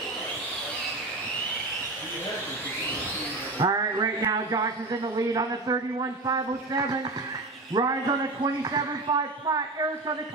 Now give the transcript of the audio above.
All right, right now Josh is in the lead on the 31.507. Ryan's on the 27.5 flat. Eric's on the